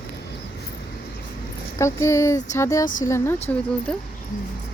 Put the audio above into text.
কালকে ছাদে আসছিলেন না ছবি তুলতে?